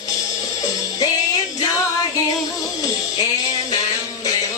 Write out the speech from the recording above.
They adore him, and I only